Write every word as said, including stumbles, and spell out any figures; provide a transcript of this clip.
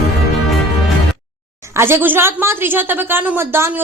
આજે ગુજરાતમાં ત્રીજા તબક્કાનું મતદાન.